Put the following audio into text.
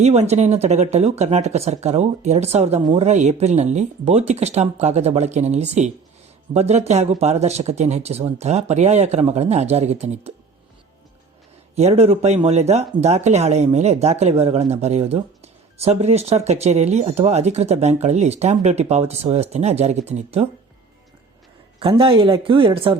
ಈ ವಂಚನೆಯನ್ನು ತಡೆಗಟ್ಟಲು ಕರ್ನಾಟಕ ಸರ್ಕಾರವು 2003ರ ಏಪ್ರಿಲ್ನಲ್ಲಿ ಭೌತಿಕ ಸ್ಟಾಂಪ್ ಕಾಗದ ಬಳಕೆಯನ್ನು ನಿಲ್ಲಿಸಿ ಭದ್ರತೆ ಹಾಗೂ ಪಾರದರ್ಶಕತೆಯನ್ನು ಹೆಚ್ಚಿಸುವಂತಹ ಪರ್ಯಾಯ ಕ್ರಮಗಳನ್ನು ಜಾರಿಗೆ ತಂದಿತ್ತು. 2 ರೂಪಾಯಿ ಮೌಲ್ಯದ ದಾಖಲೆ ಹಾಳೆಯ ಮೇಲೆ ದಾಖಲೆ ವಿವರಗಳನ್ನು ಬರೆಯುವುದು, ಸಬ್ ರಿಜಿಸ್ಟ್ರಾರ್ ಕಚೇರಿಯಲ್ಲಿ ಅಥವಾ ಅಧಿಕೃತ ಬ್ಯಾಂಕ್ಗಳಲ್ಲಿ ಸ್ಟಾಂಪ್ ಡ್ಯೂಟಿ ಪಾವತಿಸುವ ವ್ಯವಸ್ಥೆಯನ್ನು ಜಾರಿಗೆ ತಂದಿತ್ತು. ಕಂದಾಯ ಇಲಾಖೆಯು 2000.